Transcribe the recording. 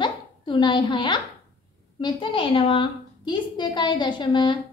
36ක්. මෙතන එනවා 32.